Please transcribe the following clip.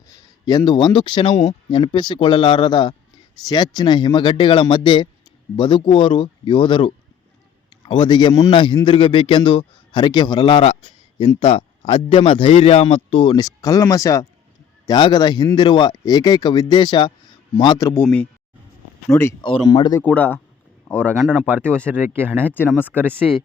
ಎಂದು ಒಂದು ಕ್ಷಣವೂ ನೆನಪಿಸಿಕೊಳ್ಳಲಾರದ ಸಿಯಾಚಿನ್ನ ಹಿಮಗಡ್ಡೆಗಳ ಮಧ್ಯೆ ಬದುಕುವವರು ಯೋಧರು. ಅವಧಿಗೆ ಮುನ್ನ ಹಿಂದಿರುಗಬೇಕೆಂದು ಹರಕೆ ಹೊರಲಾರ. ಇಂಥ ಅದಮ್ಯ ಧೈರ್ಯ ಮತ್ತು ನಿಷ್ಕಲ್ಮಶ ತ್ಯಾಗದ ಹಿಂದಿರುವ ಏಕೈಕ ಉದ್ದೇಶ ಮಾತೃಭೂಮಿ. ನೋಡಿ, ಅವರ ಮಡದಿ ಕೂಡ ಅವರ ಗಂಡನ ಪಾರ್ಥಿವ ಶರೀರಕ್ಕೆ ಹಣೆ ಹಚ್ಚಿ ನಮಸ್ಕರಿಸಿ.